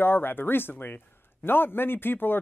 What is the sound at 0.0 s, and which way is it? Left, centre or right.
Speech, left.